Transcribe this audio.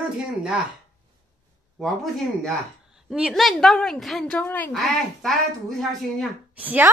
听你的，我不听你的。那你到时候你看你装出来，你看。哎，咱俩赌一条星星。行。